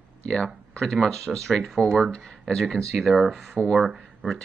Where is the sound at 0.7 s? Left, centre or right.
Centre.